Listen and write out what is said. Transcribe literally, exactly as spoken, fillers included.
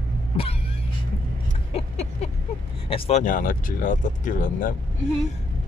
Ezt anyának csináltad külön, nem? Uh-huh.